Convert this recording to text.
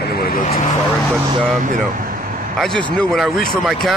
I didn't want to go too far in, but, you know, I just knew when I reached for my camera.